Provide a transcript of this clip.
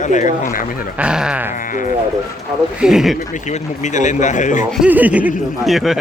อะไรก็ห้องน้ำไม่ใช่เหรอ อ่า ไม่คิดว่ามุกนี้จะเล่นได้